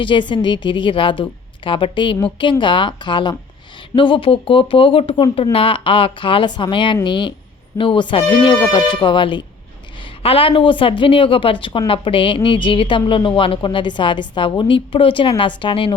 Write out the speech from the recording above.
చేసింది తిరిగి రాదు. కాబట్టి ముఖ్యంగా కాలం, నువ్వు పోగొట్టుకుంటున్న ఆ కాల సమయాన్ని నువ్వు సద్వినియోగపరచుకోవాలి. అలా నువ్వు సద్వినియోగపరుచుకున్నప్పుడే నీ జీవితంలో నువ్వు అనుకున్నది సాధిస్తావు. నీ ఇప్పుడు వచ్చిన నష్టాన్ని నువ్వు.